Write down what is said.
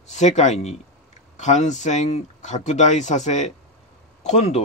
世界に感染拡大させ、今度。